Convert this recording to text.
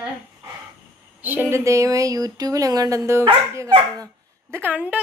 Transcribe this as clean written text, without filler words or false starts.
എന്റെ ദൈവമേ, യൂട്യൂബിൽ എങ്ങാണ്ട് എന്തോ വീഡിയോ കണ്ടതാ. ഇത് കണ്ടോ?